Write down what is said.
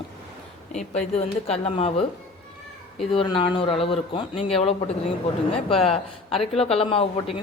இப்போ இது வந்து கடல மாவு, இது ஒரு 400 அளவு இருக்கும். நீங்கள் எவ்வளோ போட்டுக்கிறீங்க போட்டுங்க. இப்போ 1/2 கிலோ கடல மாவு போட்டிங்கன்னா.